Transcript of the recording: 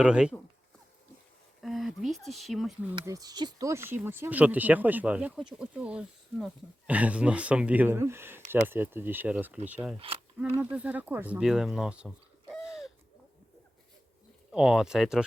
Дорогий? 200 з чимось, мені здається, чи 100 з чимось. Я вже не Що, ти ще пам'ятаю. хочеш важити? Я хочу оцього з носом. З носом білим. Зараз я тоді ще раз включаю. Нам треба зараз кожного. З білим носом. О, цей трошки.